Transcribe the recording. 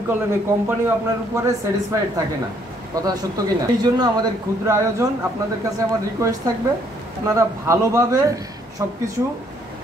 করলেন, ওই কোম্পানিও আপনার উপরে স্যাটিসফাইড থাকে না। কথা সত্য কিনা? এই জন্য আমাদের ক্ষুদ্র আয়োজন। আপনাদের কাছে আমার রিকোয়েস্ট থাকবে, আপনারা ভালোভাবে সব কিছু।